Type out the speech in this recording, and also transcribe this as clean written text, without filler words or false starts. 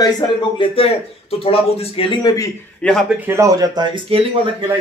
कई सारे लोग लेते हैं तो थोड़ा बहुत स्केलिंग में भी यहाँ पे खेला हो जाता है, स्केलिंग वाला खेला।